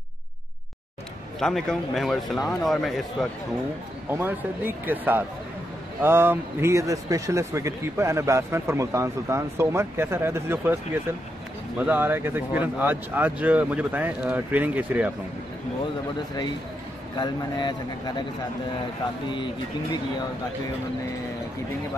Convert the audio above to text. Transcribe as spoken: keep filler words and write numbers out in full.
अस्सलाम, मैं हूं अरसलान और मैं इस वक्त हूँ उमर सिद्दीक के साथ। He is a specialist wicket keeper and a batsman for Multan Sultan. So Umar, कैसा रहा? This is your first P S L, मज़ा आ रहा है? कैसा एक्सपीरियंस? आज आज मुझे बताएं, ट्रेनिंग कैसी रही आप लोगों की? बहुत ज़बरदस्त रही। कल मैंने संगकारा के साथ काफ़ी कीपिंग भी किया और काफ़ी उन्होंने कीपिंग के।